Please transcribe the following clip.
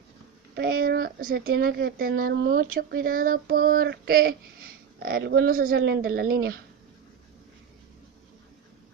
Pero se tiene que tener mucho cuidado porque algunos se salen de la línea.